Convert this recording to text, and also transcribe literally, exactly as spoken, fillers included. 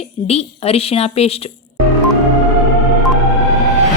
D ಅರಿಶಿಣ paste.